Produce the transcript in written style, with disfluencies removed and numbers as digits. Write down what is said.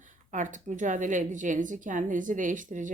Artık mücadele edeceğinizi, kendinizi değiştireceğinizi.